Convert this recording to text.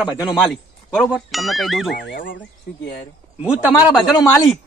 બધાનો માલિક, બરોબર? તમને કહી દઉં છું. શું કે યાર? હું તમારા બધાનો માલિક.